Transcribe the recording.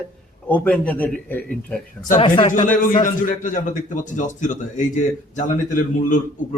Open যাতে interaction. Sir, Venezuela এবং Iran জুড়ে একটা যে আমরা দেখতে পাচ্ছি যে অস্থিরতা, এই যে জ্বালানি তেলের মূল্যের উপর।